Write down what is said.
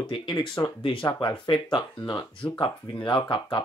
Kote eleksyon deja pral fèt nan jou kap vini la, kap.